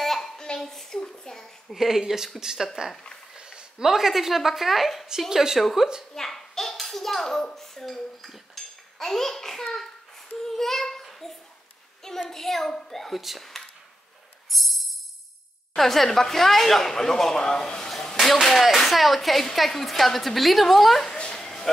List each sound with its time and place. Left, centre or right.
0.0 s a sound: centre
1.7 s speech: centre
6.1 s hands: centre
7.5 s dishes: centre
10.3 s child singing: centre
12.3 s speech: centre
14.5 s music: centre
15.7 s speech: centre
17.8 s a sound: centre
18.2 s a woman's voice: centre
21.1 s a sound: centre